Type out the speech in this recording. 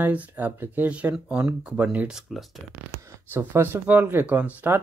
Application on Kubernetes cluster. So first of all, click on Start.